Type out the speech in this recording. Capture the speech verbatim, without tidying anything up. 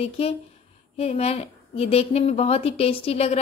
देखिए मैं ये देखने में बहुत ही टेस्टी लग रहा है।